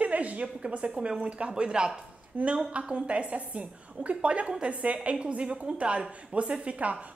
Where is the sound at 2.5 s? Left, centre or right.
Right.